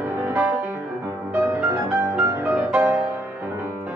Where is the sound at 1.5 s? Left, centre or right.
Right.